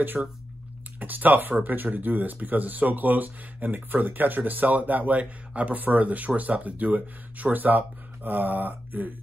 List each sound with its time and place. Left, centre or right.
0.2 s speech: centre
0.9 s speech: right